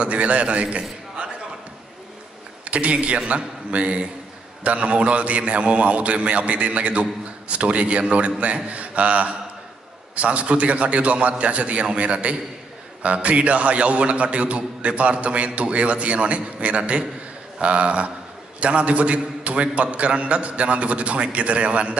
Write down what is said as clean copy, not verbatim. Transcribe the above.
වැරදි වෙලා යනවා ඒකයි. කෙටියෙන් කියන්නම්, මේ දන්න මූණවල් තියෙන හැමෝම අමුතුවෙන් මේ අපි දෙන්නගේ දුක් ස්ටෝරිය කියන්න ඕනෙත් නෑ. සංස්කෘතික කටයුතු අමාත්‍යාංශ තියෙනවා මේ රටේ. ක්‍රීඩා හා යෞවන කටයුතු දෙපාර්තමේන්තු ඒවා තියෙනවනේ මේ රටේ. ජනාධිපතිතුමෙක් පත් කරන්නත් ජනාධිපතිතුමෙක් ගෙදර යවන්නත්.